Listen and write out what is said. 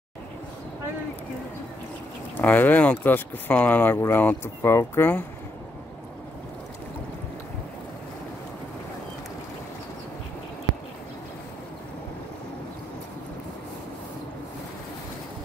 Айде, Наташка фана една голяма топалка.